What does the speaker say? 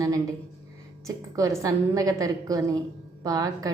చుక్కకూర సన్నగా తరుక్కొని బాగా.